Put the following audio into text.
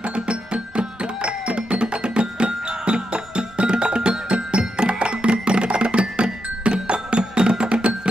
(no speech)